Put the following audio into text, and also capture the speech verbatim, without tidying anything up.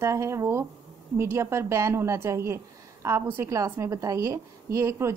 है वो मीडिया पर बैन होना चाहिए। आप उसे क्लास में बताइए। ये एक।